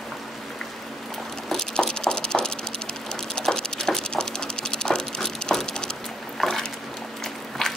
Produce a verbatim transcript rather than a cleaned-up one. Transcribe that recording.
(no speech)